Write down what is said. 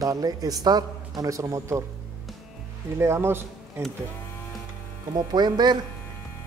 Darle Start a nuestro motor y le damos Enter. Como pueden ver,